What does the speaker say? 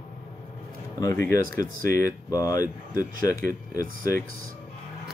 I don't know if you guys could see it, but I did check it. It's 6.